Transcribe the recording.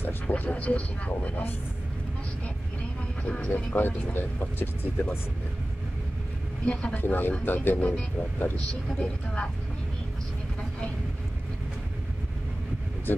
飛行機だと思います。これね、ガイドもね、バッチリついてますんで、大きなエンターテインメントだったり、シートベルトは常にお締めください。全